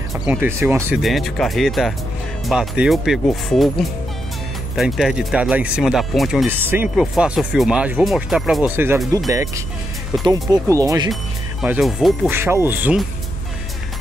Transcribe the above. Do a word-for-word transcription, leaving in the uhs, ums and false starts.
Aconteceu um acidente, carreta bateu, pegou fogo. Tá interditado lá em cima da ponte, onde sempre eu faço filmagem. Vou mostrar para vocês ali do deck. Eu tô um pouco longe, mas eu vou puxar o zoom.